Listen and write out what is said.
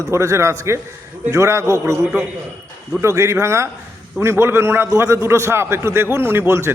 ধরেছেন আজকে জোড়া গোখরো, দুটো দুটো গেরি ভাঙা। উনি বলবেন ওনার দু হাতে দুটো সাপ, একটু দেখুন উনি বলছেন।